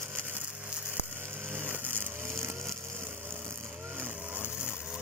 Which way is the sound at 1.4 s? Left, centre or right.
Right.